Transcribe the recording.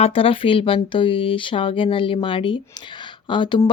ಆ ಥರ ಫೀಲ್ ಬಂತು ಈ ಶಾವಿಗೆನಲ್ಲಿ ಮಾಡಿ. ತುಂಬ.